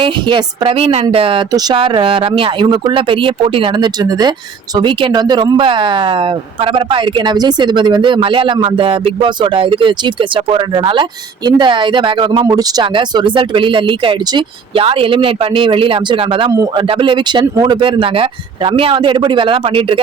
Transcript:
S, Praveen and Tushar, Ramya இவங்களுக்குள்ள பெரிய போட்டி நடந்துட்டு இருந்தது. ஸோ வீக்கெண்ட் வந்து ரொம்ப பரபரப்பாக இருக்கு. ஏன்னா விஜய் சேதுபதி வந்து மலையாளம் அந்த பிக் பாஸோட இதுக்கு சீஃப் கெஸ்டாக போறதுனால இந்த இதை வேக வேகமாக முடிச்சிட்டாங்க. ஸோ ரிசல்ட் வெளியில லீக் ஆயிடுச்சு. யார் எலிமினேட் பண்ணி வெளியில அமைச்சிருக்காங்க தான் டபுள் எவிக்ஷன் 3 பேர் இருந்தாங்க. ரம்யா வந்து எடுபடி வேலை தான் பண்ணிட்டு இருக்கு.